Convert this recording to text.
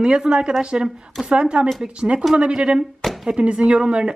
Yazın arkadaşlarım. Bu slime tamir etmek için ne kullanabilirim? Hepinizin yorumlarını.